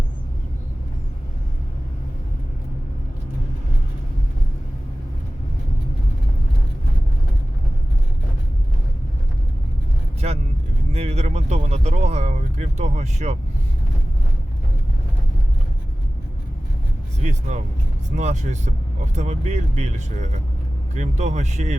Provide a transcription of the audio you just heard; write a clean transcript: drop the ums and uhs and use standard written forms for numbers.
Ця невідремонтована дорога, крім того, що, звісно, зношується автомобіль більше, крім того, ще й